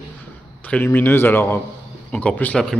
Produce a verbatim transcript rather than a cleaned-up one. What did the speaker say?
Très lumineuse, alors encore plus l'après-midi.